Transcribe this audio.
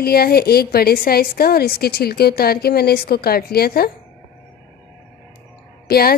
लिया है एक बड़े साइज़ का और इसके छिलके उतार के मैंने इसको काट लिया था। प्याज।